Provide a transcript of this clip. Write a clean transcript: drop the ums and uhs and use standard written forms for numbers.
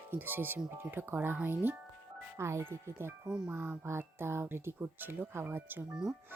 কিন্তু সেই সময় ভিডিওটা করা হয়নি। আর এদিকে দেখো মা ভাতটা রেডি করছিল খাওয়ার জন্য।